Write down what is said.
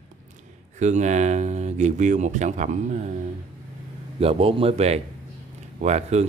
Khương review một sản phẩm G4 mới về và Khương.